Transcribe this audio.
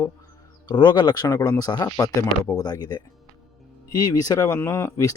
ರೋಗ ಲಕ್ಷಣಗಳನ್ನು ಸಹ ಪತ್ತೆ ಮಾಡಬಹುದಾಗಿದೆ. ಈ ವಿಸರವನ್ನು.